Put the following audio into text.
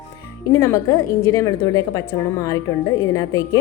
ഇനി നമുക്ക് ഇഞ്ചിയുടെയും വെളുത്തുള്ളിയുടെയൊക്കെ പച്ചമണം മാറിയിട്ടുണ്ട്. ഇതിനകത്തേക്ക്